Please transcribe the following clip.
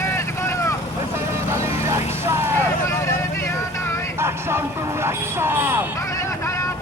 Action to action.